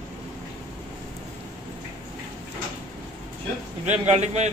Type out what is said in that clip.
Ibrahim garlic mayo.